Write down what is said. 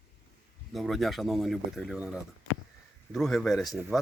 Доброго дня, шановні любителі винограду. 2 вересня.